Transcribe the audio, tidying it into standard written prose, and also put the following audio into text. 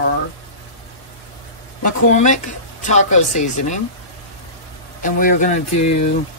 Our McCormick taco seasoning, and we are going to do